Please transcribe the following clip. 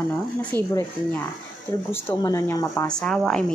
Na favorite niya. Pero gusto umano niyang mapangasawa ay may